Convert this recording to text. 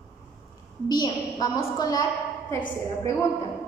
Bien, vamos con la tercera pregunta.